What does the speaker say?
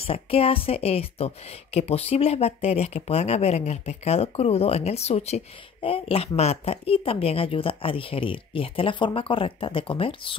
¿Qué hace esto? Que posibles bacterias que puedan haber en el pescado crudo, en el sushi, las mata y también ayuda a digerir. Y esta es la forma correcta de comer sushi.